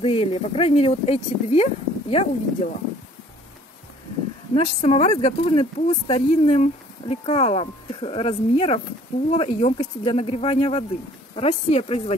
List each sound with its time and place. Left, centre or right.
0.0 s speech: centre
4.6 s speech: centre